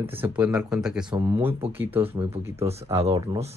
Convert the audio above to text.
Se pueden dar cuenta que son muy poquitos, muy poquitos adornos.